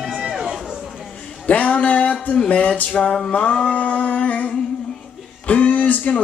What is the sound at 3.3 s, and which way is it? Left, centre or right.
Music, left.